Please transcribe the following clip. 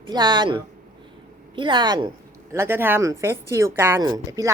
พี่ลาน พี่ลาน เราจะทำ face shield กันเดี๋ยวพี่ลาน